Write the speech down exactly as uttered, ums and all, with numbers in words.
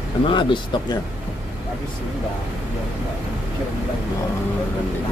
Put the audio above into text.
Emang habis stoknya? Habis sih enggak, biar enggak kirim lagi. Oh,